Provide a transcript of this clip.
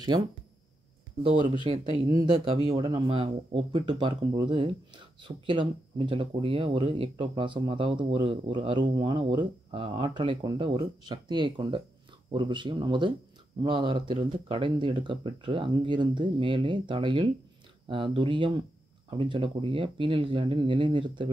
இந்த ஒரு விஷயத்தை இந்த கவியோட நம்ம ஒப்பிட்டு பார்க்கும்பொழுது சுக்கிலம் அப்படின்னு சொல்லக்கூடிய ஒரு எக்டோபிளாசம், அதாவது ஒரு அருவமான ஒரு ஆற்றலை கொண்ட ஒரு சக்தியை கொண்ட ஒரு விஷயம் நமது மூலாதாரத்திலிருந்து கடைந்து எடுக்கப்பெற்று அங்கிருந்து மேலே தலையில் துரியம் அப்படின்னு சொல்லக்கூடிய பீனல் கிளாண்டில் நிலைநிறுத்த.